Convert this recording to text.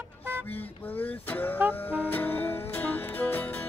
Sweet Melissa.